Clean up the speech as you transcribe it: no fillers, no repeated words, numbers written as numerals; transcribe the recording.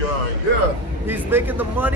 Yeah, he's making the money.